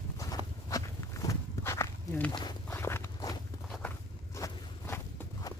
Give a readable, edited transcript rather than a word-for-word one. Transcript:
Yan.